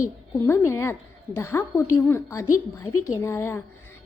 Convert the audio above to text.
कुंभमेळ्यात 10 कोटीहून अधिक भाविक येणाऱ्या.